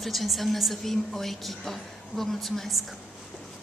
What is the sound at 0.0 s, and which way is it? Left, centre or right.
A woman's voice, centre.